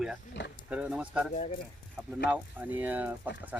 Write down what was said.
तर नमस्कार, आपलं नाव आणि पत्ता सांगा.